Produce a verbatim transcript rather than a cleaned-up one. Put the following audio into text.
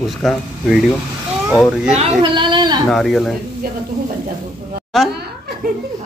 उसका वीडियो। और ये एक नारियल है।